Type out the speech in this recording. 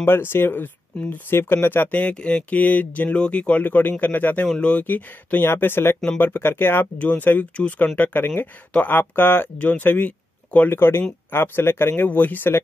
Number save करना चाहते हैं कि जिन लोगों की कॉल रिकॉर्डिंग करना चाहते हैं उन लोगों की, तो यहाँ पे सेलेक्ट नंबर पे करके आप जो सा भी चूज़ कॉन्टैक्ट करेंगे तो आपका जो सा भी कॉल रिकॉर्डिंग आप सेलेक्ट करेंगे वही सेलेक्ट।